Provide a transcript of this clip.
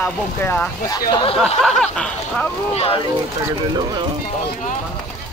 Abog kaya. Abo, ay, taga-dulong, no?